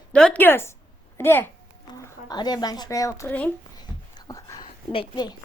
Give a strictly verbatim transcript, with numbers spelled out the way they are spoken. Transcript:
Dört göz. Hadi. Hadi ben şuraya oturayım. Bekle.